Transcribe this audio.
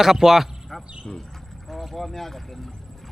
ครับพ่อ ครับ พ่อแม่ก็เป็น